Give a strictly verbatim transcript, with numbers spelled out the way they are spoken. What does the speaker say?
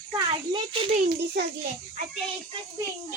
काढले ते भेंडी सगळे, आता एकच भेंडी.